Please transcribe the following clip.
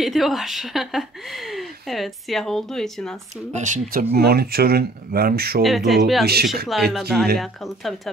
Kedi var. Evet, siyah olduğu için aslında. Ben şimdi tabii monitörün vermiş olduğu Evet, biraz ışık ışıklarla da etkiyle alakalı. Tabii.